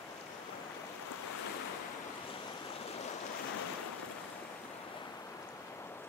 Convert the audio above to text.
(no speech)